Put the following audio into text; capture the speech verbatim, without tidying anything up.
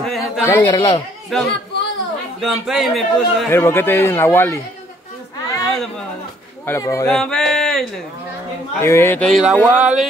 Ya lo había arreglado. Don, Don Pey me puso. Pero ¿por qué te dicen la Wally? Hola, por joder. Don Pey. Y te dicen la Wally.